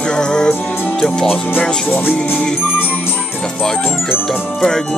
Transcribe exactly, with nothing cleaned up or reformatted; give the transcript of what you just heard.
The father dance for me. And if I don't get that thing.